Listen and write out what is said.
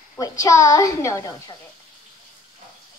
Wait, chug. No, don't chug it.